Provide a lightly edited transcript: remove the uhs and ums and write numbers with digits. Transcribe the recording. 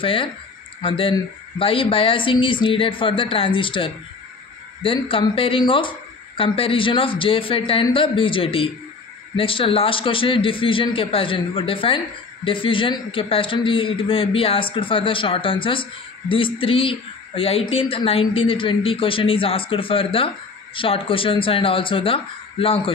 And then why biasing is needed for the transistor. Then comparison of JFET and the BJT. Next last question is diffusion capacitance. Define diffusion capacitance. It may be asked for the short answers. These three, 18th, 19th, 20 question is asked for the short questions and also the long questions.